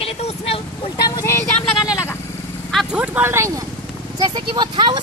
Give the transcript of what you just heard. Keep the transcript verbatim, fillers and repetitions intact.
लिए तो उसने उल्टा मुझे इल्जाम लगाने लगा, आप झूठ बोल रही हैं, जैसे कि वो था। उस।